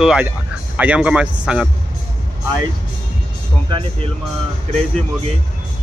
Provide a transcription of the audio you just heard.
सो हाजे आमकां मातशें सांगात. आयज कोंकणी फिल्म क्रेजी मोगी.